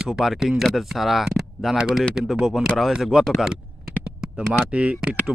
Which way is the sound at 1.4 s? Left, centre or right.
Centre.